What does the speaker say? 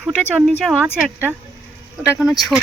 ফুটেছে, ওর নিচেও আছে একটা, ওটা এখনো ছোট।